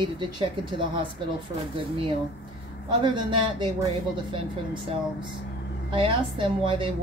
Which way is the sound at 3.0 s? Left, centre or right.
Centre.